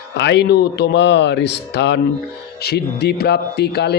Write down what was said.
আইনু তোমার স্থান। সিদ্ধিপ্রাপ্তিকালে।